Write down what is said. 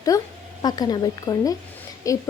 పక్కన పెట్టుకోండి. ఇప్పుడు.